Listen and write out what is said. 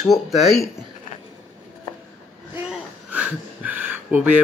To update, we'll be